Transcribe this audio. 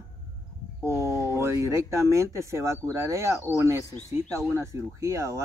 O directamente se va a curar ella o necesita una cirugía o